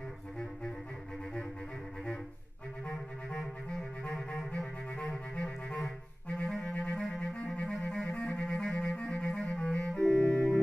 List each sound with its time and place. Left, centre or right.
2.9 s clarinet: centre
10.1 s music: left